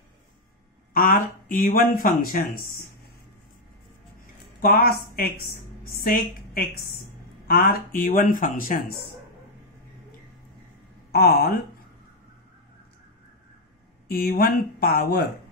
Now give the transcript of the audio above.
Are even functions. Cos x, sec x are even functions. All even power.